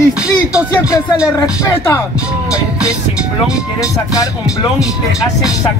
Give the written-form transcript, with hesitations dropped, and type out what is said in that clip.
Distrito siempre se le respeta. Este simplón quiere sacar un blon y te hacen sacar.